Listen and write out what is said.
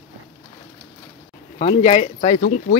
พันใหญ่ใส่ถุงปุ๋ย